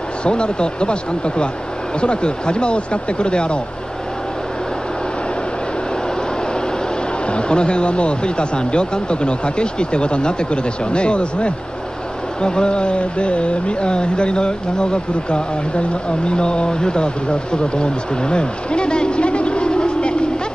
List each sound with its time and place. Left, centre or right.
0.2 s speech: left
7.2 s speech: left